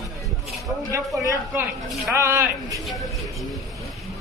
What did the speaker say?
14 56 61.